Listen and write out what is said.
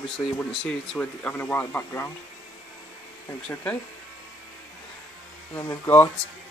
Obviously you wouldn't see it with having a white background. Looks okay. And then we've got